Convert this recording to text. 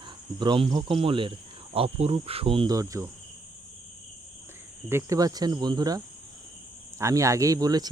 ব্রহ্মকমলের অপরূপ সৌন্দর্য দেখতে পাচ্ছেন বন্ধুরা। আমি আগেই বলেছি।